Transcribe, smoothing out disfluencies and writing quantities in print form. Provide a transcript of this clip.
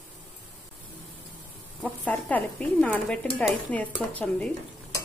ఒకసారి కలిపి నానబెట్టిన రైస్ని వేసుకోవచ్చండి.